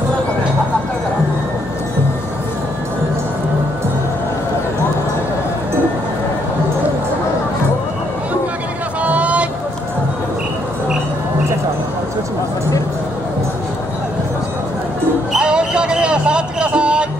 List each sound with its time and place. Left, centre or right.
9.0 s vehicle: centre
15.3 s music: centre